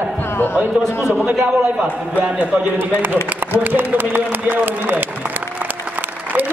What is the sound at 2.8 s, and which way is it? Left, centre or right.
A man's voice, right.